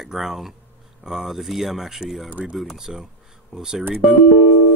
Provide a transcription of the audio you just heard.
Background, the VM actually rebooting. So we'll say reboot.